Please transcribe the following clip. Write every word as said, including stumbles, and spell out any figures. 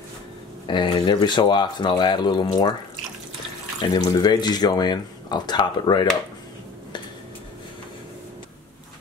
And every so often I'll add a little more. And then when the veggies go in, I'll top it right up.